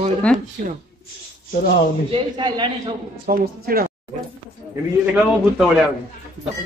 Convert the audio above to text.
ତୋର ହଉନି। ସମସ୍ତେ ଛିଡ଼ା। ଇଏ ଦେଖିଲା ମୋ ଭୂତ ଭଳିଆ ହଉଛି।